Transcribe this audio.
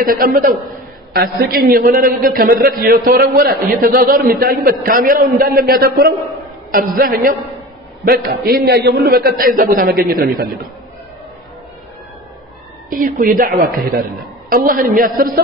ተቀምጠው አስቂኝ የሆነ ንግግር ከመድረክ እየተወረወረ እየተዟዟሩ የሚታዩበት፣ ካሜራው እንዳለ የሚያተኩረው አብዛኛው በቃ ይህን ያየ ሁሉ በቀጣይ እዛ ቦታ መገኘት ነው የሚፈልገው። ይሄ እኮ የዳዕዋ አካሄድ አይደለም። አላህን የሚያስብ ሰው።